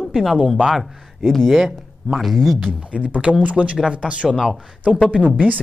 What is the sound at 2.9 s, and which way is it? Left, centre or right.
Speech, right.